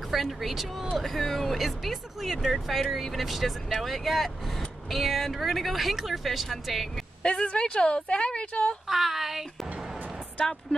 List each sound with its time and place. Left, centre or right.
0.1 s speech: centre
7.2 s a woman's voice: left
8.8 s a sound: centre